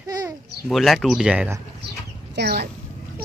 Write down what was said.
बोला टूट जाएगा। चावल।